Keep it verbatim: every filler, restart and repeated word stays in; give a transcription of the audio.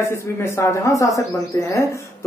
ईस्वी में शाहजहां शासक बनते हैं।